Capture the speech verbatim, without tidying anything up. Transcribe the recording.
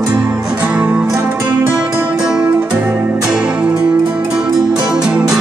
(no speech)